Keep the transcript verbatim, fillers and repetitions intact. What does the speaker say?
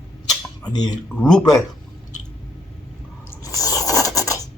อันนี้รูปเลย